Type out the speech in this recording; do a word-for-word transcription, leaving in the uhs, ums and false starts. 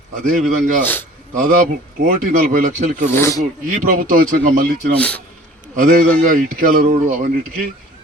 అదేవిధంగా దాదాపు కోటి నలభై లక్షలు ఇక్కడ రోడ్డుకు ఈ ప్రభుత్వం వచ్చినాక మళ్ళీ ఇచ్చినాం. అదేవిధంగా ఇటుకల రోడ్డు అవన్నిటికీ.